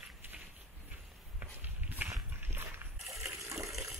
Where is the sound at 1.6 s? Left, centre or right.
Right.